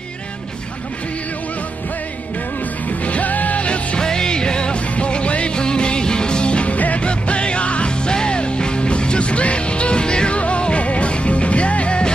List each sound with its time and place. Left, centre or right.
2.9 s music: left